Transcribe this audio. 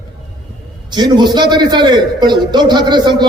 चीन घुसला तरी चालेल, पण उद्धव ठाकरे संपला.